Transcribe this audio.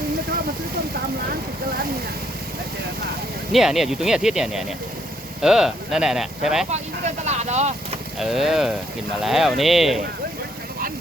ไม่ชอบมาซื้อส้มตำร้านติดกับร้านเนี่ย เนี่ยอยู่ตรงเนี้ยทิศเนี่ย เออนั่นน่ะใช่ไหม บางอินไปเดินตลาดเหรอ เออขึ้นมาแล้วนี่